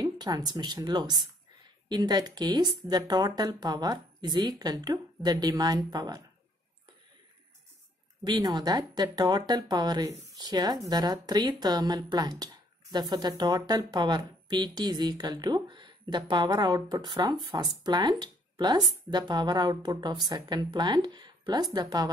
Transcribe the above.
Transmission loss. In that case, the total power is equal to the demand power. We know that the total power here, there are three thermal plant. Therefore, the total power PT is equal to the power output from first plant plus the power output of second plant plus the power